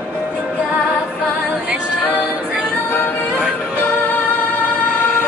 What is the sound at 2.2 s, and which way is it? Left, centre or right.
A capella, right.